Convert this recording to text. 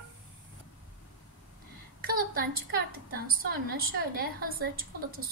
Kalıptan çıkarttıktan sonra şöyle hazır çikolata.